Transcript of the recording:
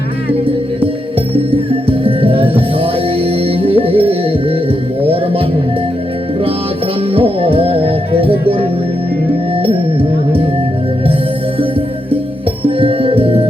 ไทยวรมัน ราชันนอโคบน